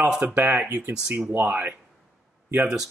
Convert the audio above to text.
Off the bat, you can see why. You have this